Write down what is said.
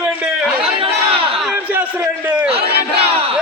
ఏం చేస్తారండి?